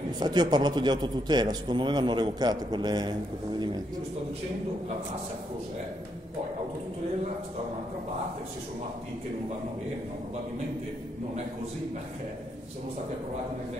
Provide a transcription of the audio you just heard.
Infatti io ho parlato di autotutela, secondo me vanno revocate quei provvedimenti. Io le sto dicendo la tassa cos'è, poi autotutela sta da un'altra parte, se sono atti che non vanno bene, ma probabilmente non è così perché sono stati approvati nel